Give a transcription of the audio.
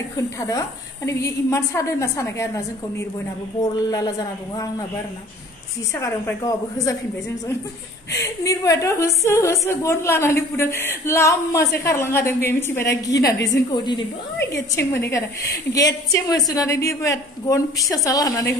खोन्थादों, माने बियो इमान सादों होनना सानाखै आरोना जोंखौ। निर्भयनाबो बरलाला जाना दङ, आंनाबो आरोना जि सागादों। ओमफ्राय गावाबो होजाफिनबाय जोंजों। निर्भयाथ' होसो होसो गन लानानै बुदों, लामासे खारलांखादों बे, मिथिबाय दा? गिनानै जोंखौ दिनै बै गेटसिम मोनहैखादों। गेटसिम होसोनानै निर्भया गन फिसासा लानानै।